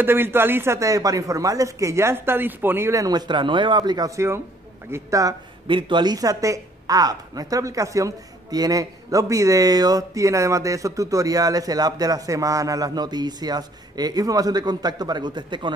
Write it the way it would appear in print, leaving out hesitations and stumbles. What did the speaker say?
De Virtualízate para informarles que ya está disponible nuestra nueva aplicación. Aquí está, Virtualízate App. Nuestra aplicación tiene los videos, tiene además de esos tutoriales, el app de la semana, las noticias, información de contacto para que usted esté